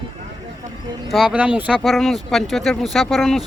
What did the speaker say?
તો આ બધા મુસાફરોનું, 75 મુસાફરોનું.